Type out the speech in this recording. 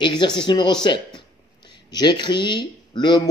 Exercice numéro 7. J'écris le